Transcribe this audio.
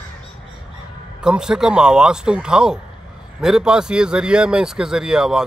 कम से कम आवाज़ तो उठाओ। मेरे पास ये ज़रिया है, मैं इसके ज़रिए आवाज़।